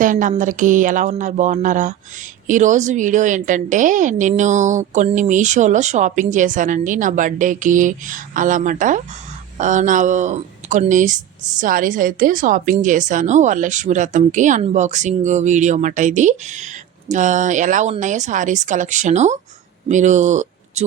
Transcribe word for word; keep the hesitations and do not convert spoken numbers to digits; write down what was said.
అండి అందరికీ ఎలా ఉన్నారు, బాగున్నారా? ఈరోజు వీడియో ఏంటంటే, నేను కొన్ని మీషోలో షాపింగ్ చేశానండి నా బర్త్డేకి. అలా అన్నమాట. నా కొన్ని శారీస్ అయితే షాపింగ్ చేశాను వరలక్ష్మి వ్రతంకి. అన్బాక్సింగ్ వీడియో అన్నమాట ఇది. ఎలా ఉన్నాయో శారీస్ కలెక్షను మీరు.